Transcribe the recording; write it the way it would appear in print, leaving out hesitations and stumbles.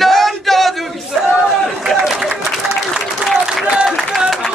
Anda d ukessar.